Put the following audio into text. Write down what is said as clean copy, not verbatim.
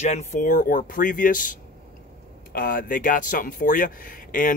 Gen 4 or previous, they got something for you. And